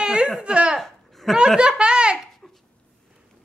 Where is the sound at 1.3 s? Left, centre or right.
Right.